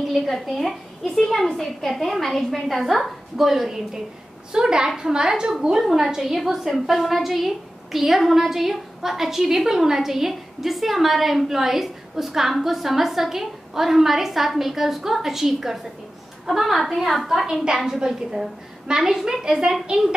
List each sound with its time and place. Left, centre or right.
0.3 s a woman's voice: centre
17.6 s a woman's voice: centre